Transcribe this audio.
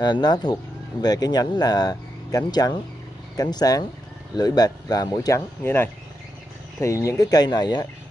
Nó thuộc về cái nhánh là cánh trắng, cánh sáng, lưỡi bệt và mũi trắng như thế này. Thì những cái cây này á,